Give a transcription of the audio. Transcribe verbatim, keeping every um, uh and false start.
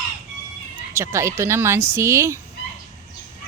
Tsaka ito naman si